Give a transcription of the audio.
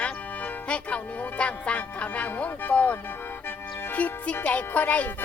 ให้เข้านิ้วตั้งสร้างข่าวหน้าห่วงก่อน คิดสิ่งใดก็ได้